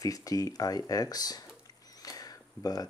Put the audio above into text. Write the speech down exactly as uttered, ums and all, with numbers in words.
fifty I X, but